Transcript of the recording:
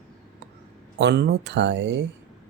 অন্যথায়।